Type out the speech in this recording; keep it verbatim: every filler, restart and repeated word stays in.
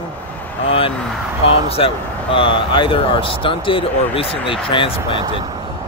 On palms that uh, either are stunted or recently transplanted.